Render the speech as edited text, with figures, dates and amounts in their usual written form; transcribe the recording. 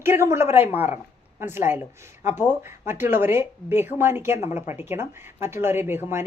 അനുഗ്രഹമുള്ളവരായി മാറണം. മനസ്സിലായല്ലോ? അപ്പോൾ മറ്റുള്ളവരെ ബഹുമാനിക്കാൻ നമ്മൾ പഠിക്കണം. മറ്റുള്ളവരെ.